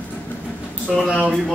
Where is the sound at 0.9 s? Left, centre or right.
Centre.